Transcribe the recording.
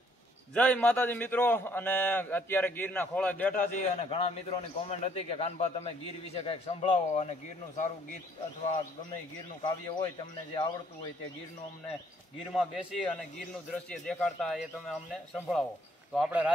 જય માતાજી મિત્રો. અને અત્યારે ગીરના ખોળે બેઠા છીએ અને ઘણા મિત્રોની કોમેન્ટ હતી કે કાનભા તમે ગીર વિશે કંઈક સંભળાવો અને ગીરનું સારું ગીત અથવા ગમે ગીરનું કાવ્ય હોય, તમને જે આવડતું હોય તે ગીરનું અમને ગીરમાં બેસી અને ગીરનું દ્રશ્ય દેખાડતા એ તમે અમને સંભળાવો. તો આપણે.